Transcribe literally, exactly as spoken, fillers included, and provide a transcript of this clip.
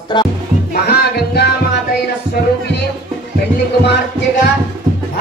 మహాగంగామాతైన స్వరూపిణి పెళ్లి కుమార్తెగా.